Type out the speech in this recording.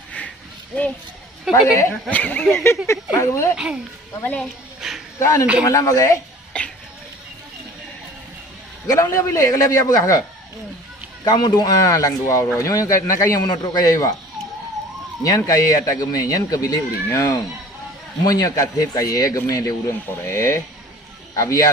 Pagé? Pagé? Boleh. Kan untuk malam pagé? Golom lheueh bilék, ka lheueh biya peugah ke? Kamoe doa lam dua uroe nyoe, na kayèe meunoe trok kayèe ba. Nyan kayèe ata geumè nyan keu bilék ureueng inong. Meunyoe ka seb kayèe geumè lé ureueng Polres, Abiya.